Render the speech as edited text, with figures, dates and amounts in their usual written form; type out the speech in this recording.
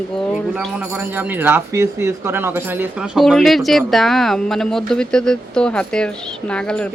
এগুলা মনে করেন যে আপনি rough use করেন, অকেশনালি ইউজ করেন, সব গোল্ডের যে দাম, মানে মধ্যবিত্তদের তো হাতের নাগালের।